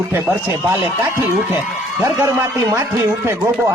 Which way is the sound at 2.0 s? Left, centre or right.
Right.